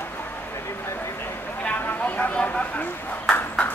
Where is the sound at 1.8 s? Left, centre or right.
Left.